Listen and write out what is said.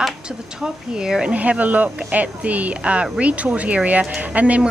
Up to the top here and have a look at the retort area, and then we're